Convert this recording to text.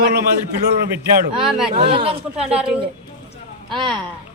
మాదిరి పిల్లలను పెట్టాడు. మరి ఏమనుకుంటున్నారు?